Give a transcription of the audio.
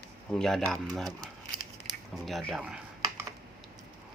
ลงยาดำนะครับ ลงยาดำ